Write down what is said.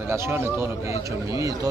Relaciones, todo lo que he hecho en mi vida, todo.